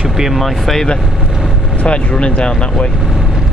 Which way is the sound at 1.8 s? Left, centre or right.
Left.